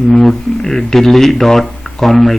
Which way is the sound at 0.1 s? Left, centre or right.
Centre.